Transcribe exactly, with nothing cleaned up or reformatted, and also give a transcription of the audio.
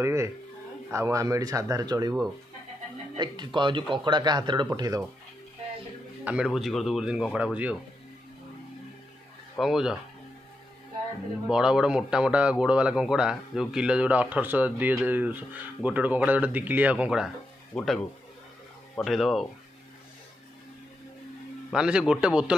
କରିବେ ଆଉ ଆମେ ଏଠି ସାଧାରେ ଚଳିବୁ। ଆଉ ଏ ଯେଉଁ କଙ୍କଡ଼ା କାହା ହାତରେ ଗୋଟେ ପଠେଇଦେବ, ଆମେ ଏଠି ଭୋଜି କରିଦେବୁ ଗୋଟେ ଦିନ କଙ୍କଡ଼ା ଭୋଜି। ଆଉ କ'ଣ କହୁଛ? ବଡ଼ ବଡ଼ ମୋଟା ମୋଟା ଗୋଡ଼ ବାଲା କଙ୍କଡ଼ା, ଯେଉଁ କିଲୋ ଯେଉଁଟା ଅଠରଶହ ଦୁଇ, ଗୋଟେ ଗୋଟେ କଙ୍କଡ଼ା ଯେଉଁଟା ଦୁଇ କିଲିଆ କଙ୍କଡ଼ା ଗୋଟାକୁ ପଠେଇଦେବ। ଆଉ ମାନେ ସେ ଗୋଟେ ବୋତଲ।